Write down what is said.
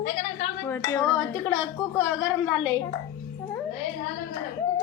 हो, तिकडं कुकर गरम झालंय.